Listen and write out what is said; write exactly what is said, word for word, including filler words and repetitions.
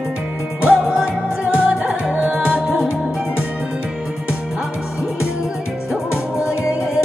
어쩌다가 당신을 좋아해.